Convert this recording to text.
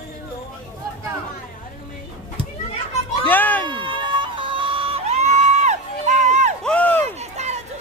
¿Quién?